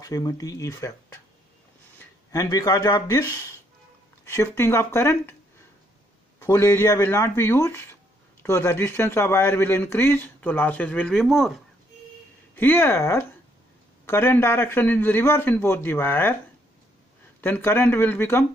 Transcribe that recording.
Proximity effect. And because of this shifting of current, full area will not be used, so the distance of wire will increase, so losses will be more. Here, current direction is reverse in both the wire, then current will become